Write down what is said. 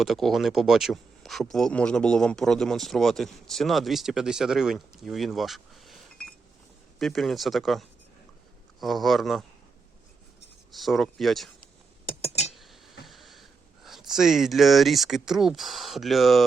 Такого не побачив, щоб можна було вам продемонструвати. Ціна 250 гривень, і він ваш. Пепельниця така гарна. 45. Це і для різки труб, для